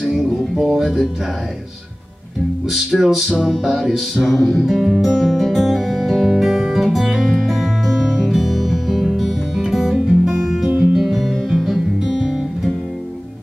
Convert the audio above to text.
Single boy that dies was still somebody's son.